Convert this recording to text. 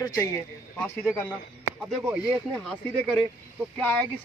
चाहिए, हाथ सीधे करना। अब देखो ये इसने हाथ सीधे करे तो क्या है कि।